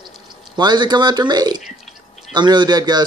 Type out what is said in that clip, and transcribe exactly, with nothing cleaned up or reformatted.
Why is it coming after me? I'm nearly dead, guys.